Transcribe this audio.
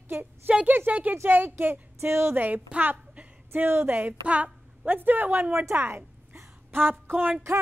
It, shake it, shake it, shake it till they pop, till they pop. Let's do it one more time. Popcorn.